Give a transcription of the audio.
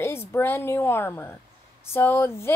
Is brand new armor. So